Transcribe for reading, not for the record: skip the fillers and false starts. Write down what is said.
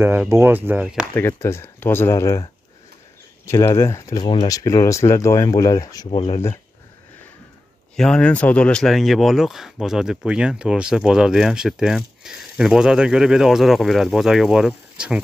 Bo'g'ozlar, katta-katta tozalari keladi, telefonlashib kelaverasizlar, doim bo'ladi shu bolalarda. Ya'ni savdolashlaringga bog'liq, bozor deb qo'ygan. To'g'risi bozorda ham, shu yerda ham. Endi bozordan ko'ra bu yerda arzonroq qilib beradi. Bozorga borib chiqim.